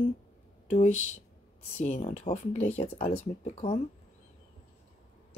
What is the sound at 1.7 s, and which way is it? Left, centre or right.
Speech, left.